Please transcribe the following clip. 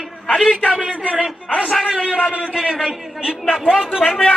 அறிவிக்காமல் இருக்கிறீர்கள், அரசாணை வெளியிடாமல் இருக்கிறீர்கள். இந்த போக்கு வன்மையாக.